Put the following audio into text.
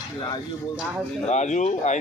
Raju.